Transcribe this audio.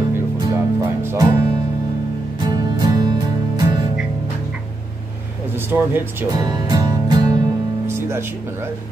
Beautiful John Prine song. As the storm hits, children. You see that sheepman, right?